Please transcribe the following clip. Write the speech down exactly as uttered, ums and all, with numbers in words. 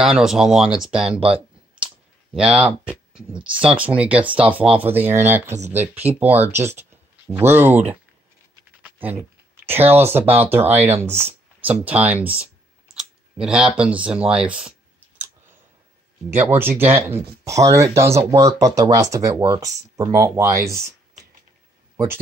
God knows how long it's been, but yeah, it sucks when you get stuff off of the internet because the people are just rude and careless about their items sometimes. It happens in life. You get what you get, and part of it doesn't work, but the rest of it works, remote-wise. Which